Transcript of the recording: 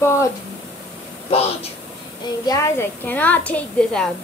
And guys, I cannot take this out.